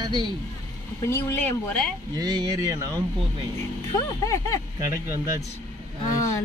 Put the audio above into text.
இப்ப நீ உள்ள ஏன் போற? ஏன் ஏரியா நான் போவேன். கடைக்கு வந்தாச்சு.